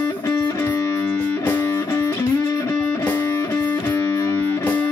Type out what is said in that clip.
(no speech)